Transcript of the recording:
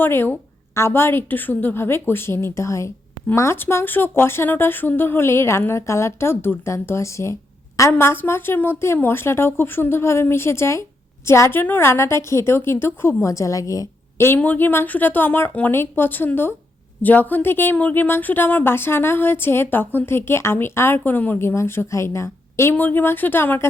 পরেও আবার একটু সুন্দরভাবে কষিয়ে নিতে হয়। মাছ মাংস কষানোটা সুন্দর হলে রান্নার কালারটাও দুর্দান্ত আসে, আর মাছ মাংসের মধ্যে মশলাটাও খুব সুন্দরভাবে মিশে যায়, যার জন্য রান্নাটা খেতেও কিন্তু খুব মজা লাগে। এই মুরগির মাংসটা তো আমার অনেক পছন্দ। যখন থেকে এই মুরগির মাংসটা আমার বাসা আনা হয়েছে তখন থেকে আমি আর কোনো মুরগির মাংস খাই না। এই মুরগির মাংসটা আমার কাছে।